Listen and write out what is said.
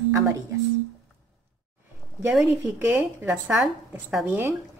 amarillas. Ya verifiqué la sal, está bien.